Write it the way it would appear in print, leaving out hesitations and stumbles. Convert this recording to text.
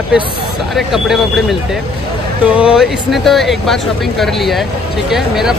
पे सारे कपड़े वपड़े मिलते हैं। तो इसने तो एक बार शॉपिंग कर लिया है, ठीक है। मेरा।